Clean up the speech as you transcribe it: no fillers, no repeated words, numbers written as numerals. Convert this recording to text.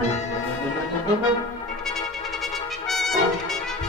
(no speech)